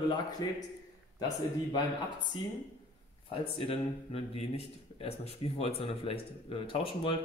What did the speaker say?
Belag klebt, dass ihr die beim Abziehen, falls ihr dann, ne, die nicht erstmal spielen wollt, sondern vielleicht tauschen wollt,